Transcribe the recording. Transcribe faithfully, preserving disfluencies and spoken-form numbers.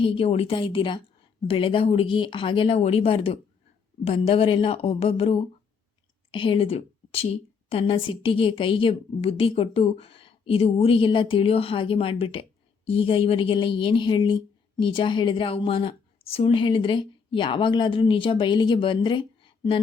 ಹೀಗೆ ಹೊಡಿತಾ ಇದ್ದೀರಾ? ಬೆಳೆದ ಹುಡುಗಿ ಹಾಗೆಲ್ಲ ಹೊಡಿಬಾರ್ದು. ಬಂದವರೆಲ್ಲ ಒಬ್ಬೊಬ್ಬರು ಹೇಳಿದ್ರು. ಛೀ, ತನ್ನ ಸಿಟ್ಟಿಗೆ ಕೈಗೆ ಬುದ್ಧಿ ಕೊಟ್ಟು ಇದು ಊರಿಗೆಲ್ಲ ತಿಳಿಯೋ ಹಾಗೆ ಮಾಡಿಬಿಟ್ಟೆ. ಈಗ ಇವರಿಗೆಲ್ಲ ಏನು ಹೇಳಲಿ? ನಿಜ ಹೇಳಿದರೆ ಅವಮಾನ, ಸುಳ್ಳು ಹೇಳಿದರೆ ಯಾವಾಗಲಾದರೂ ನಿಜ ಬಯಲಿಗೆ ಬಂದರೆ ನನ್ನ.